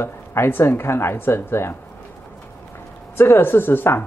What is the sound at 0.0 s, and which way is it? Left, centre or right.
Speech, left.